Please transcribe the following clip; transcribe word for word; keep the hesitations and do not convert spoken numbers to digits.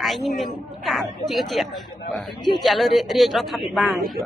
ឯងមានការជឿជាក់ជឿជាក់លើរាជរដ្ឋាភិបាល។